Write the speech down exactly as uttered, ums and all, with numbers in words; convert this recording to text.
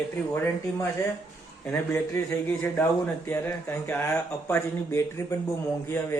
Battery વોરંટીમાં છે, એને battery થઈ ગઈ છે ડાઉન અત્યારે, કારણ કે આ અપાચીની બેટરી પણ બહુ મોંઘી આવે.